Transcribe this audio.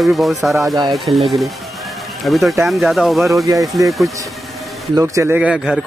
भी बहुत सारा आज आया खेलने के लिए। अभी तो टाइम ज़्यादा ओवर हो गया, इसलिए कुछ लोग चले गए घर।